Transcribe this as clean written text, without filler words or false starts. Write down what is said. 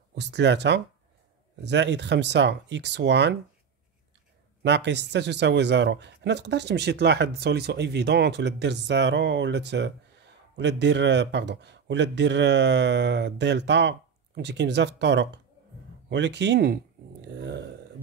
أس 3 زائد 5 x 1 ناقص 6 تساوي 0. هنا تقدر تمشي تلاحظ solution évidente، ولا دير ال zéro، ولا دير، pardon، ولا دير دلتا، فهمتي؟ كاين بزاف الطرق، ولكن.